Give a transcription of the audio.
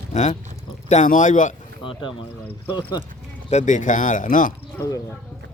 ဟမ်တန်သွားပြီပေါ့။ ဟောတက်မှာပါ။ တက်သေးခံရတာနော်။ ဟုတ်ကဲ့ပါ။